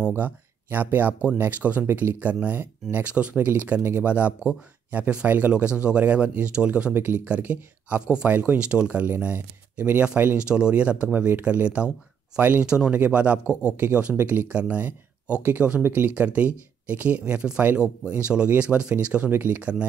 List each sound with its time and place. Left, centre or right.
0.2 s a sound: right
0.9 s speech: right
6.9 s speech: right
10.3 s speech: centre
12.6 s speech: centre
13.5 s speech: left
14.1 s speech: right